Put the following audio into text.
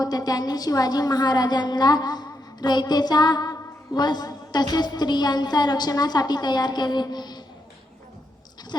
होत्या. त्यांनी शिवाजी महाराजांना रयतेचा व तसेच स्त्रियांचा रक्षणासाठी तयार केले.